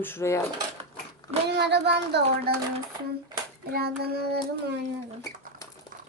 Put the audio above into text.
Şuraya. Benim arabam da orada dursun. Birazdan alırım, oynarım.